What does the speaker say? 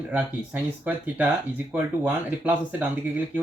রাখি, sine square theta is equal to one, এটা plus হচ্ছে, ডান দিকে গেলে কি?